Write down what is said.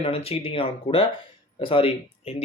நினச்சிக்கிட்டீங்கனாலும் கூட, சாரி, இந்த.